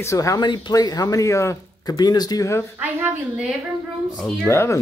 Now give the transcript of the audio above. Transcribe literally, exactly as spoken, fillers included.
So how many plate? How many uh, cabinas do you have? I have eleven rooms here. eleven.